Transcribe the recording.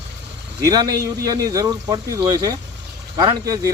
જીરાને યુરિયાની જરૂર પડતી જ હોય છે, કારણ કે.